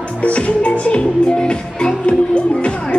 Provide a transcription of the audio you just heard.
心甘情愿爱你。